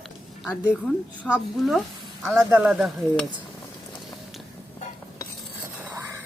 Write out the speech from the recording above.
আর দেখুন সবগুলো আলাদা আলাদা হয়ে গেছে।